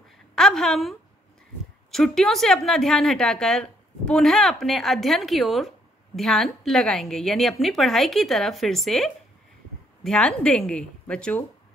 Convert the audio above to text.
अब हम छुट्टियों से अपना ध्यान हटाकर पुनः अपने अध्ययन की ओर ध्यान लगाएंगे, यानी अपनी पढ़ाई की तरफ फिर से ध्यान देंगे। बच्चों,